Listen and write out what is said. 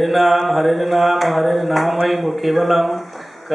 নাম হরের নাম হরের নামৈব কেবলম।